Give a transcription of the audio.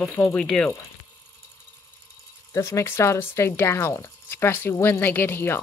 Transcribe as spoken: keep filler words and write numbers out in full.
Before we do. Let's make starters stay down, especially when they get here.